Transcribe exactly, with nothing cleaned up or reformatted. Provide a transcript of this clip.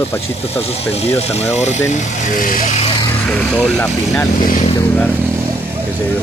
Pachito está suspendido hasta nueva orden, eh, sobre todo la final que tiene que jugar, que se debió.